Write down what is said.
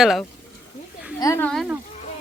এনো এনো।